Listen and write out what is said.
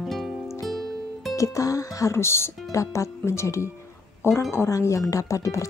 Kita harus dapat menjadi orang-orang yang dapat dipercaya.